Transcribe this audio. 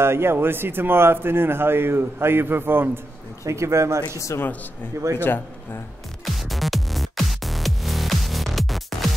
Yeah, we'll see tomorrow afternoon how you performed. Thank you very much. Thank you so much. You're welcome. Good job.